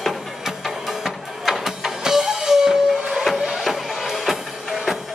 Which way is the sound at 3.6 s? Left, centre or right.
Centre.